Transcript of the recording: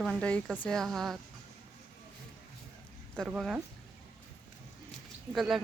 मंडळी, कसे आहात? तर बघा, गल्ला.